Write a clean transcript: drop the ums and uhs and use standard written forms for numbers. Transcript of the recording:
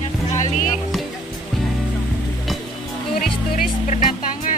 Sekali turis-turis berdatangan.